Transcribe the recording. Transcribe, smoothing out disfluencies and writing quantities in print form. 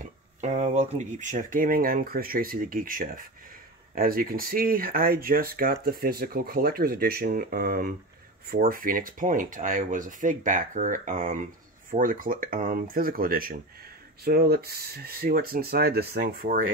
Welcome to Geek Chef Gaming. I'm Chris Tracy, the Geek Chef. As you can see, I just got the physical collector's edition for Phoenix Point. I was a Figbacker for the physical edition. So let's see what's inside this thing for